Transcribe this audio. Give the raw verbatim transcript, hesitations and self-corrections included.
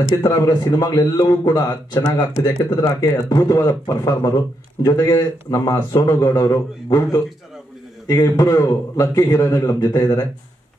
ರಚಿತಾ ರಾಮರ ಸಿನಿಮಾಗಳೆಲ್ಲವೂ ಕೂಡ ಚೆನ್ನಾಗಾಗ್ತಿದೆ. ಯಾಕೆಂತಂದ್ರೆ ಆಕೆ ಅದ್ಭುತವಾದ ಪರ್ಫಾರ್ಮರು. ಜೊತೆಗೆ ನಮ್ಮ ಸೋನು ಗೌಡ ಅವರು ಗುಲ್ಟು, ಈಗ ಇಬ್ಬರು ಲಕ್ಕಿ ಹೀರೋಯಿನ್ಗಳು ನಮ್ಮ ಜೊತೆ ಇದ್ದಾರೆ.